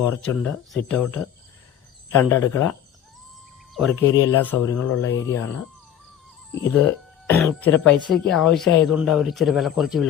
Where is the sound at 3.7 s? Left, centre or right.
Centre.